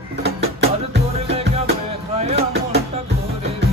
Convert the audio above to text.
আর তোর লেগা বেহায়া মনটা করে।